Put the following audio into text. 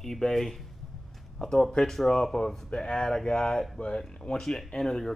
eBay. I'll throw a picture up of the ad I got, but once you enter your